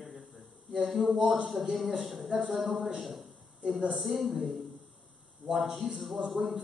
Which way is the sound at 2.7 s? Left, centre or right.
Centre.